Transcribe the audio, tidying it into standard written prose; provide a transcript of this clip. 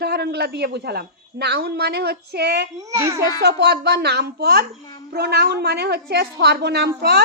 উদাহরণগুলো দিয়ে বুঝালাম। নাউন মানে হচ্ছে বিশেষ্য পদ বা নামপদ, প্রোনাউন মানে হচ্ছে সর্বনাম পদ।